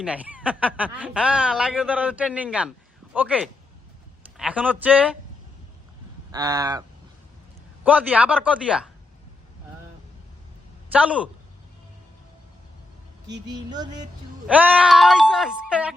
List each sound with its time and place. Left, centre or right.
0.0 s speech: centre
6.3 s a sound: centre
7.9 s speech: centre
10.9 s speech: centre
13.5 s a sound: centre
14.4 s speech: centre